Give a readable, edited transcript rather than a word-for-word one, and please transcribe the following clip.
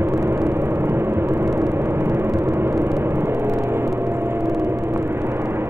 (no speech)